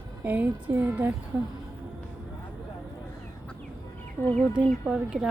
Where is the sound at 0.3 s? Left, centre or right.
Right.